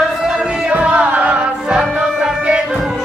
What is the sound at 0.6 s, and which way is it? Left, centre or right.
Music, right.